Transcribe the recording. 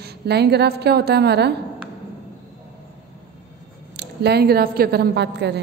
Line graph क्या होता है हमारा? लाइन ग्राफ की अगर हम बात करें।